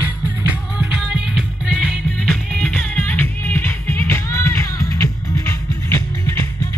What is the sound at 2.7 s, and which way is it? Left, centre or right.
Music, centre.